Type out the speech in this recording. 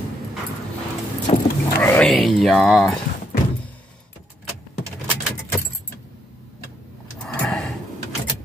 अरे यार।